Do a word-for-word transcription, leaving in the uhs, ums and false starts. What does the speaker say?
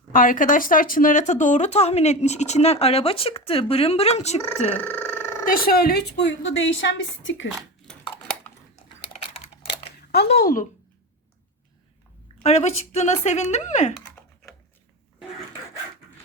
Arkadaşlar, Çınar Ata doğru tahmin etmiş. İçinden araba çıktı. Bırım bırım çıktı. De şöyle üç boyutlu değişen bir sticker. Al oğlum. Araba çıktığına sevindin mi?